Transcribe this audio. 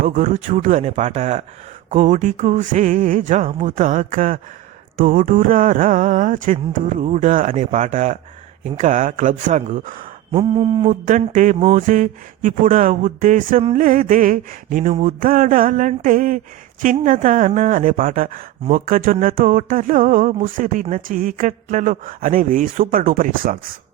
పొగరు చూడు అనే పాట, కోడి కూసే జాముదాకా తోడురారా చందురుడా అనే పాట, ఇంకా క్లబ్ సాంగ్ ముమ్ము ముద్దంటే మోజే ఇప్పుడా ఉద్దేశం లేదే నిన్ను ముద్దాడాలంటే చిన్నదానా అనే పాట, మొక్కజొన్న తోటలో ముసిరిన చీకట్లలో అనేవి super duper hit songs.